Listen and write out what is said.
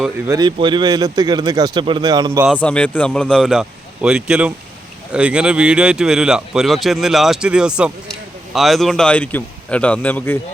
ഇവർ ഈ പൊരിവെയിലത്ത് കിടന്ന് കഷ്ടപ്പെടുന്ന കാണുമ്പോൾ ആ സമയത്ത് നമ്മളെന്താവില്ല, ഒരിക്കലും ഇങ്ങനെ വീഡിയോ ആയിട്ട് വരില്ല. ഒരുപക്ഷെ ഇന്ന് ലാസ്റ്റ് ദിവസം ആയതുകൊണ്ടായിരിക്കും കേട്ടോ. അന്ന് നമുക്ക്.